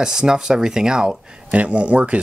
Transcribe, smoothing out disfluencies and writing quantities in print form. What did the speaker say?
Snuffs everything out and it won't work as